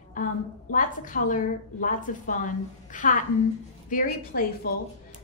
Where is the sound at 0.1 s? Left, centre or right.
Left.